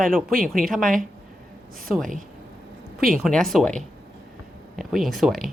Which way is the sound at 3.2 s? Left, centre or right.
Centre.